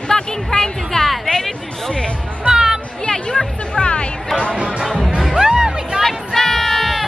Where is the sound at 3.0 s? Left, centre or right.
Left.